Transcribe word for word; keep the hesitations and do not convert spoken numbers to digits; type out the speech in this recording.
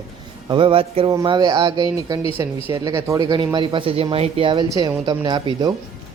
હવે વાત કરવામાં આવે આ ગાયની કન્ડિશન વિશે, એટલે કે થોડી ઘણી મારી પાસે જે માહિતી આવેલ છે હું તમને આપી દઉં.